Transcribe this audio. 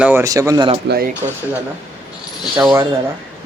वर्ष पण झालं आपला, एक वर्ष झालं, त्याच्या वर झाला.